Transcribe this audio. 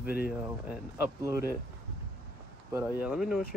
Video and upload it. But yeah, let me know what you